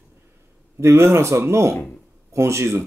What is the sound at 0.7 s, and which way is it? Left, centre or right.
Speech, right.